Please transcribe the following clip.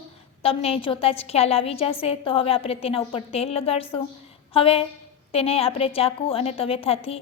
તમને જોતાં જ ખ્યાલ આવી જશે. તો હવે આપણે તેના ઉપર તેલ લગાડશું. હવે તેને આપણે ચાકુ અને તવેથાથી.